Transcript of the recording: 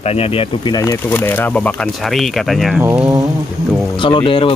Katanya dia tuh pindahnya itu ke daerah Babakan Sari katanya. Oh. Gitu. Kalau daerah